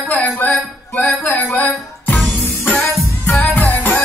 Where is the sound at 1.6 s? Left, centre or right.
Left.